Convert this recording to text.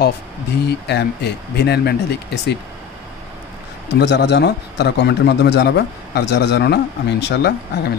Of VMA, vinyl mandelic acid? তোমরা যারা জানো তারা কমেন্টের মাধ্যমে জানাবা, আর যারা জানো না আমি ইনশাল্লাহ আগামী।